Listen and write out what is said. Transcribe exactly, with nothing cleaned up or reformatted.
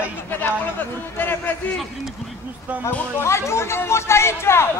Că de acolo să du-te repede! Hai, urcă cu ăsta aici!